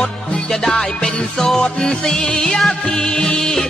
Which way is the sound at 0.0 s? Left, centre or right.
Centre.